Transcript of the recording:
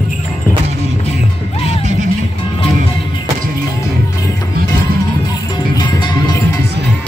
के माता बहनों एवं जरिया के माता बहनों एवं।